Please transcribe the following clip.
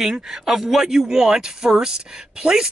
Of what you want first. Place